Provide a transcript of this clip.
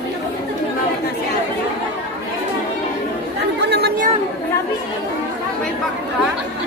Ano ba naman yan? May bag ba?